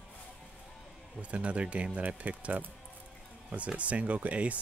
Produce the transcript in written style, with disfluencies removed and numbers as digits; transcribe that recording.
With another game that I picked up. Was it Sengoku Ace?